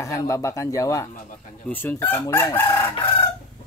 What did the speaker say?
Babakan Jawa, Dusun Sukamulya ya.